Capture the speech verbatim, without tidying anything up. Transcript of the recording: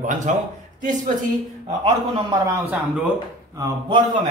भन्छौँ। त्यसपछि अर्को नम्बरमा आउँछ हाम्रो वर्ग।